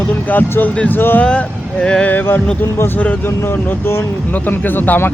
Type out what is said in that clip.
নতুন কাজ চলতেছে, এবার নতুন বছরের জন্য নতুন নতুন কিছু ধামাকা।